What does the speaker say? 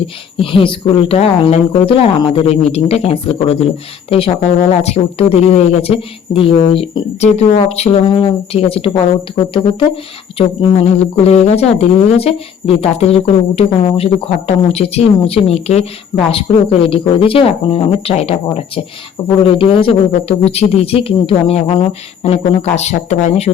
স্কুলটা অনলাইন করে দিল আর আমাদের ওই মিটিংটা ক্যান্সেল করে দিল। তাই সকালবেলা আজকে উঠতেও দেরি হয়ে গেছে। দিয়ে ওই যেহেতু অফ ছিল, আমি ভাবলাম ঠিক আছে একটু পরে উঠতে করতে করতে চোখ মানে লেগে গেছে আর দেরি হয়ে গেছে। দিয়ে তাড়াতাড়ি করে উঠে কোনো রকম শুধু ঘরটা মুছেছি, মুছে মেয়েকে ব্রাশ করে ওকে রেডি করে দিয়েছি। এখন আমি ট্রাইটা পড়াচ্ছে, ও পুরো রেডি হয়ে গেছে, বইপত্র গুছিয়ে দিয়েছি, কিন্তু আমি এখনও মানে কোনো কাজ সারতে পারিনি।